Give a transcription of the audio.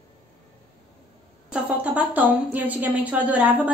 Só falta batom, e antigamente eu adorava